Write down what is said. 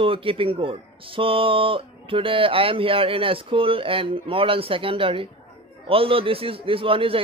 Keeping good. So today I am here in a school and modern secondary. Although this one is a